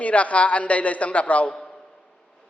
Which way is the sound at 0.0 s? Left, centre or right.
Left.